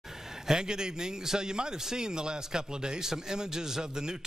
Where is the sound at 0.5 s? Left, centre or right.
Right.